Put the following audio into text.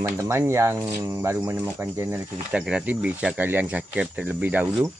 Teman-teman yang baru menemukan channel Sulista Kreatif bisa kalian subscribe terlebih dahulu.